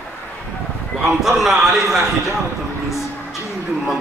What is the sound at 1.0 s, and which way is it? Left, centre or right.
A man's voice, centre.